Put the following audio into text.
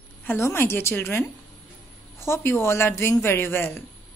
Hello my dear children. Hope you all are doing very well.